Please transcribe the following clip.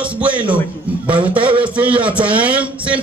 Bueno. But without wasting your time, Sin.